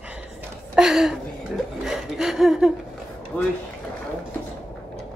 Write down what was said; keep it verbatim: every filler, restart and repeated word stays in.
Ruhig.